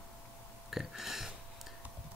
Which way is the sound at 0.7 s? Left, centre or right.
Centre.